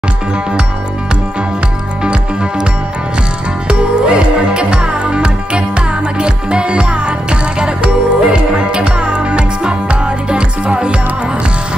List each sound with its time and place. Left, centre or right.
3.6 s music: right